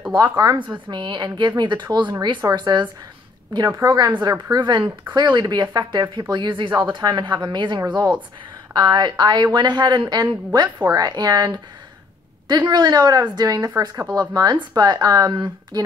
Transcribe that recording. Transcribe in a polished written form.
Lock arms with me and give me the tools and resources, programs that are proven clearly to be effective. People use these all the time and have amazing results. I went ahead and went for it and didn't really know what I was doing the first couple of months, but